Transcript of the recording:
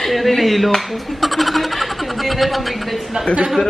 Pero nahilo ko. Hindi na pang midnight snack.